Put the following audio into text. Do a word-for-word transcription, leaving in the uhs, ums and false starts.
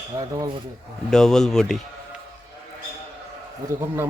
হ্যাঁ, double body. Double body. ওরকম।